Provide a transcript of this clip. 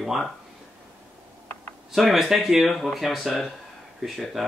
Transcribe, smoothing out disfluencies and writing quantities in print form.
Want. So anyways, thank you. What Cami said. Appreciate that.